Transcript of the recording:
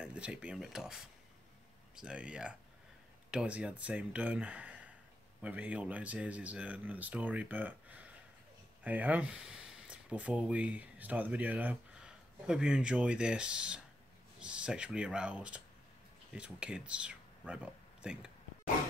And the tape being ripped off. So yeah, Dicey had the same done. Whether he uploads his is another story, but hey ho. Before we start the video though, hope you enjoy this sexually aroused little kids robot thing.